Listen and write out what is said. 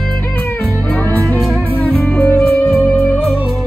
(no speech)